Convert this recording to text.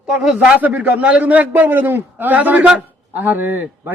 তোর কাছে যা আছে বের কর, নাহলে কিন্তু একবার বলে দেবো। যা আছে বের কর। আহারে।